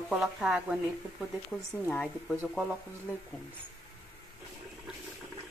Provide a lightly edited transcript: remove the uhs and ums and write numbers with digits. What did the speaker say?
Vou colocar água nele para poder cozinhar e depois eu coloco os legumes.